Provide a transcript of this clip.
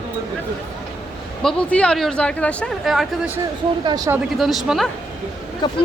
Bubble tea'yi arıyoruz arkadaşlar. Arkadaşı sorduk aşağıdaki danışmana. Kapının